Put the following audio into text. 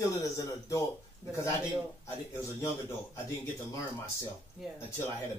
It as an adult because I didn't. It was a young adult. I didn't get to learn myself until I had a